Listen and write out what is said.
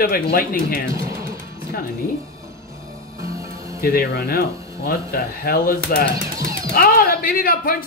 Have like lightning hands. It's kind of neat. Do they run out? What the hell is that? Oh, that baby got punched.